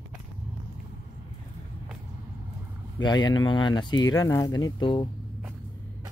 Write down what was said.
Gaya ng mga nasira na ganito.